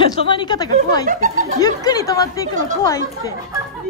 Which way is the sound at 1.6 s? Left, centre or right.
Centre.